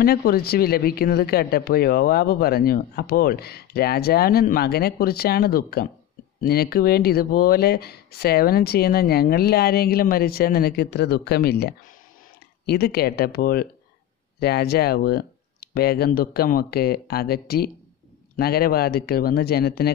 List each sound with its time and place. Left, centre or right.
0.0 s speech: left